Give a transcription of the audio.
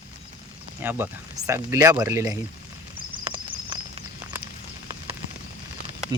या बघा, सगळ्या भरलेल्या आहेत. आणि.